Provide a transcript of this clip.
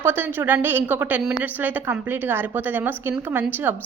పోతుంది చూడండి. ఇంకొక 10 మినిట్స్లో అయితే కంప్లీట్గా ఆరిపోతుందేమో. స్కిన్కి మంచిగా.